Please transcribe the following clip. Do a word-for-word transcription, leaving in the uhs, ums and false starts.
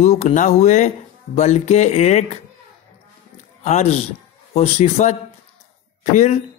न हुए, बल्कि एक अर्ज़ व सिफत फिर।